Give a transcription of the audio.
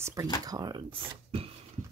Springy cards.